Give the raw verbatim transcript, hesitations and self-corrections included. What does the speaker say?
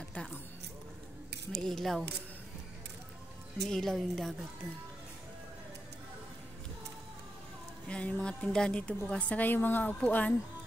Tao. May ilaw. May ilaw yung dagat doon. Yan yung mga tindahan dito bukas. Saka yung mga upuan.